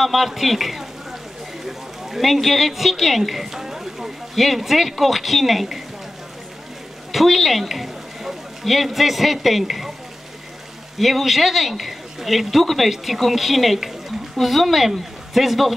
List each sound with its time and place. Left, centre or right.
0.0 s speech: centre
7.1 s speech: centre
11.0 s a woman's voice: centre